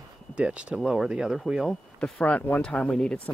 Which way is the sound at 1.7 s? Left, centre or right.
Centre.